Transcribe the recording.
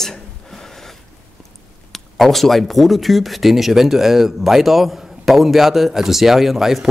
Auch so ein Prototyp, den ich eventuell weiter bauen werde, also serienreif.